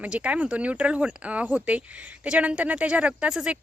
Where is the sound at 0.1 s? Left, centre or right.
Right.